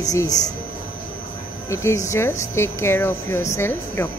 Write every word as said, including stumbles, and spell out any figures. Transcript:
Disease. It is just take care of yourself, doctor.